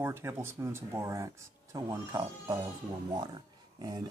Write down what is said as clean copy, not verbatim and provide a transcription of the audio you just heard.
4 tablespoons of borax to 1 cup of warm water. And